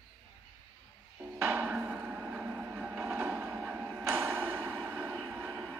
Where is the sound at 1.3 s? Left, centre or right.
Right.